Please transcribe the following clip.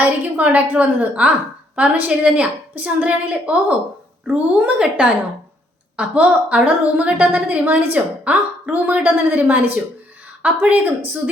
ആയിരിക്കും കോൺട്രാക്ടർ വന്നത്. ആ പറഞ്ഞു ശരി തന്നെയാ. അപ്പൊ ചന്ദ്രയാണെങ്കിൽ ഓഹോ റൂം കെട്ടാനോ? അപ്പോ അവിടെ റൂം കെട്ടാൻ തന്നെ തീരുമാനിച്ചോ? ആ റൂം കെട്ടാൻ തന്നെ തീരുമാനിച്ചു. അപ്പോഴേക്കും സുധി